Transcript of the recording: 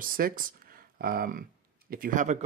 6. If you have a